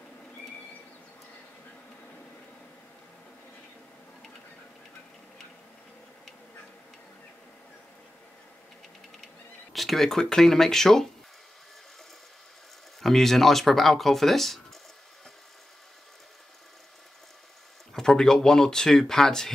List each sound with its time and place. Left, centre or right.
9.7 s speech: centre
13.0 s speech: centre
17.9 s speech: centre